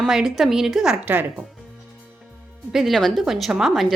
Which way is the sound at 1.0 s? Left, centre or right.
Right.